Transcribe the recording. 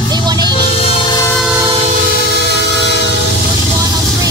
A180. 4103.